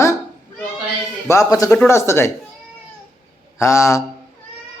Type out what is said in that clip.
बापाचं गटुडं असतं काय? हा.